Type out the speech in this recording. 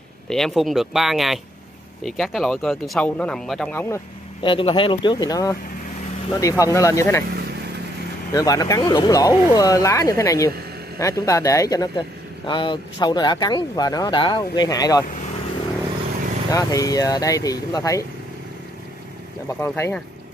Thì em phun được 3 ngày thì các cái loại sâu nó nằm ở trong ống đó. Chúng ta thấy lúc trước thì nó đi phân nó lên như thế này và nó cắn lủng lỗ lá như thế này nhiều. Chúng ta để cho nó sâu nó đã cắn và nó đã gây hại rồi. Đó thì đây thì chúng ta thấy, bà con thấy ha.